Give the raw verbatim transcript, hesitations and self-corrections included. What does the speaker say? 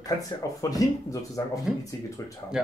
Kannst ja auch von hinten sozusagen auf den I C gedrückt haben. Ja.